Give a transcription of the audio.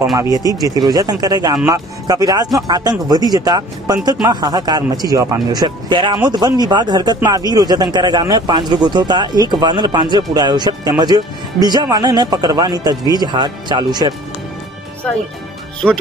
આપવામાં આવી હતી, જેથી રોજા ટંકારા ગામમાં કપિરાજનો આતંક વધી જતા પંથકમાં હાહાકાર મચી જવા પામ્યો છે. ત્યારે આમોદ વન વિભાગ હરકતમાં આવી રોજા ટંકારા ગામે પાંજરું ગોઠવતા એક વાનર પાંજરે પુરાયો છે, તેમજ બીજા વાનરને પકડવાની તજવીજ હાથ ચાલુ છે. શું?